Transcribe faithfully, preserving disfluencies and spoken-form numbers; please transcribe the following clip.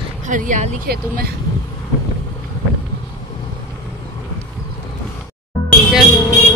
हरियाली खेतों में। जय हो।